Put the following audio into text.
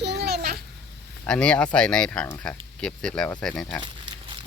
ทิ้งเลยไหม อันนี้เอาใส่ในถังค่ะ เก็บเสร็จแล้วเอาใส่ในถัง